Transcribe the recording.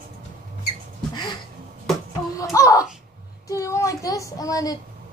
Oh my gosh. Dude, it went like this and landed.